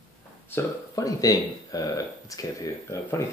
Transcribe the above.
So, funny thing, it's Kev here. Funny